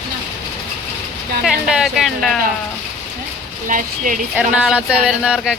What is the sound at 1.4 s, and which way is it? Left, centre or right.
Speech, centre.